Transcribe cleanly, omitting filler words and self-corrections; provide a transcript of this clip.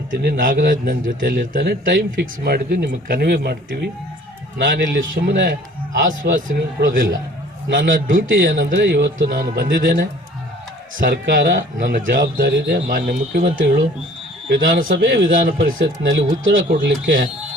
ಮಾಡ್ತೀನಿ. ನಾಗರಾಜ್ ನನ್ನ ಜೊತೆಯಲ್ಲಿರ್ತಾನೆ. Time fix ಮಾಡಿದ್ವಿ, ನಿಮಗೆ ಕನ್ವೆ ಮಾಡ್ತೀವಿ. ನಾನಿಲ್ಲಿ ಸುಮ್ಮನೆ ಆಶ್ವಾಸನೆ ಕೊಡೋದಿಲ್ಲ. ನನ್ನ ಡ್ಯೂಟಿ ಏನಂದರೆ, ಇವತ್ತು ನಾನು ಬಂದಿದ್ದೇನೆ, ಸರ್ಕಾರ ನನ್ನ ಜವಾಬ್ದಾರಿ ಇದೆ. ಮಾನ್ಯ ಮುಖ್ಯಮಂತ್ರಿಗಳು ವಿಧಾನಸಭೆ, ವಿಧಾನ ಪರಿಷತ್ನಲ್ಲಿ ಉತ್ತರ ಕೊಡಲಿಕ್ಕೆ.